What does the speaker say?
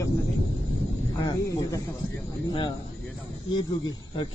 আপনাকে। আমি এই যে দেখাচ্ছি, আমি ये রোগী।